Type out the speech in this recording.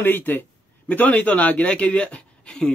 Nĩ ite mĩtũrĩre nĩ ite ona ngĩrekeire.